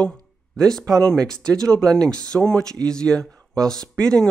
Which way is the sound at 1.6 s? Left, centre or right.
Centre.